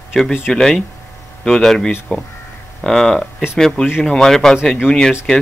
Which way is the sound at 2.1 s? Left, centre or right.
Left.